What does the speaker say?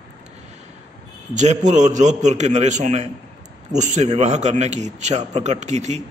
जयपुर और जोधपुर के नरेशों ने उससे विवाह करने की इच्छा प्रकट की थी।